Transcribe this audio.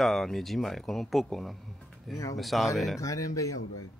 မြေကြီးမှာအကုန်လုံးပုတ်ကုန်တော့မစားပဲနဲ့ Garden ဘက်ရောက်သွား။